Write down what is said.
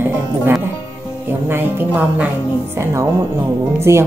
Bún đây. Thì hôm nay cái mâm này mình sẽ nấu một nồi bún riêu.